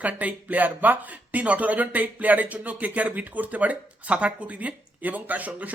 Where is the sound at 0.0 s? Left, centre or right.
Right.